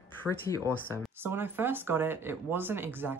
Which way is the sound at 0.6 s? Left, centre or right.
Centre.